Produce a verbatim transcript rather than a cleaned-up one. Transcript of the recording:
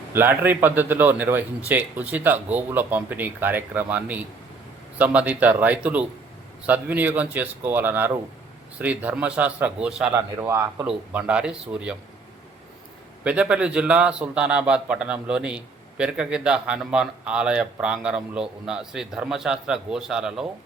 Lottery పద్ధతిలో నిర్వహించే ఉచిత గోవుల పంపిణీ కార్యక్రమాన్ని సంబంధిత రైతులు సద్వినియోగం చేసుకోవాలన్నారు శ్రీ ధర్మశాస్త్ర గోశాల నిర్వాహకులు బండారి సూర్యం. పెద్దపల్లి జిల్లా సుల్తానాబాద్ పట్టణంలోని పెరకగిద్ద హనుమాన్ ఆలయ ప్రాంగణంలో ఉన్న శ్రీ ధర్మశాస్త్ర గోశాలలో.